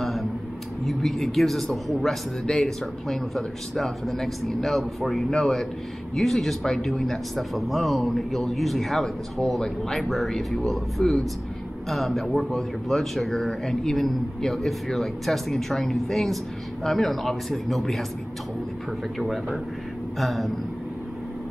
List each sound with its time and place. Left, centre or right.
0.0 s a sound: centre
0.8 s speech: centre
19.1 s speech: centre